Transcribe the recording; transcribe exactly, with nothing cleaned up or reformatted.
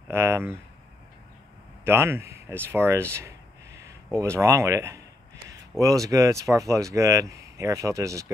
um, done as far as what was wrong with it. Oil's good, spark plug's good, air filters is good.